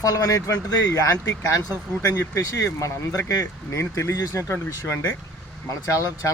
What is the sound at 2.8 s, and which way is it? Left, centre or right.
Speech, left.